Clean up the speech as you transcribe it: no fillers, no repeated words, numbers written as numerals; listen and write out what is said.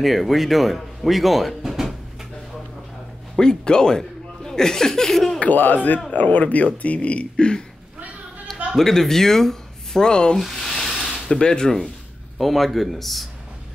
Here, what are you doing? Where you going? Where you going? Closet. I don't want to be on TV. Look at the view from the bedroom. Oh my goodness.